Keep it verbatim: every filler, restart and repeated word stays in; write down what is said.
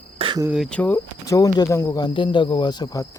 그 조, 좋은 저장고가 안 된다고 와서 봤.